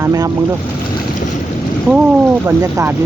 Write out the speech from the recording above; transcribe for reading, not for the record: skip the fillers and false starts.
ไหมครับ มึงดู โอ้ บรรยากาศ